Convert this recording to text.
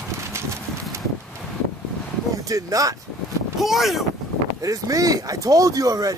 You did not. Who are you? It is me. I told you already.